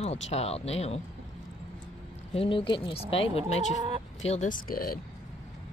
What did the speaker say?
Child now. Who knew getting you spayed would make you feel this good?